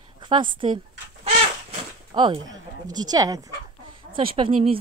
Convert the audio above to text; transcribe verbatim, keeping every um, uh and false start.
Chwasty. Oj, widzicie? Coś pewnie mi